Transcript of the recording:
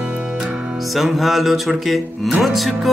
संभालो छोड़ के मुझको।